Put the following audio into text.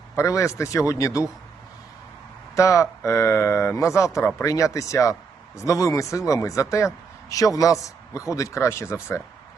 Перевести сьогодні дух та на завтра прийнятися з новими силами за те, що в нас виходить краще за все.